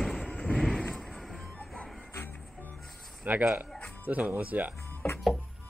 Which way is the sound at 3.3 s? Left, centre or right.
Right.